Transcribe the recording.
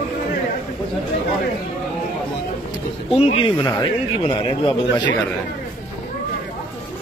उनकी नहीं बना रहे, इनकी बना रहे हैं जो आप बदमाशी कर रहे हैं।